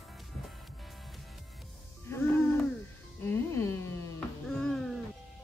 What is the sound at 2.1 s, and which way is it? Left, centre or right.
Music, centre.